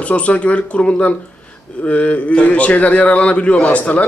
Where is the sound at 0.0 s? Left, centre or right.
Left.